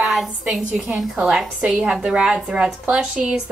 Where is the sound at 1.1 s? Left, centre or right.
Right.